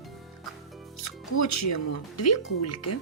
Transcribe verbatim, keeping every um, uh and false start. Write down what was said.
Скочуємо дві кульки.